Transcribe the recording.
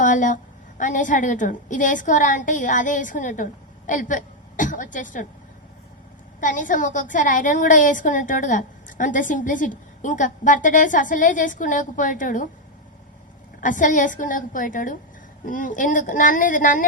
కావాలా అనేసి అడిగేటోడు. ఇది వేసుకోరా అంటే ఇది అదే వేసుకునేటోడు, వెళ్ళిపోయి వచ్చేటోడు. కనీసం ఒక్కొక్కసారి ఐరన్ కూడా వేసుకునేటోడు కాదు, అంత సింప్లిసిటీ. ఇంకా బర్త్డేస్ అసలే చేసుకునేకపోయేటోడు, అస్సలు చేసుకునేకపోయేటోడు. ఎందుకు నన్నే.